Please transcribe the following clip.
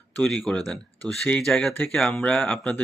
তৈরি করে দেন। তো সেই জায়গা থেকে আমরা আপনাদের।